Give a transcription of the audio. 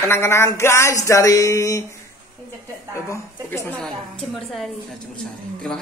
Kenang-kenangan guys dari apa? Puskesmas Jemursari. Jemursari. Ya, Jemursari. Terima.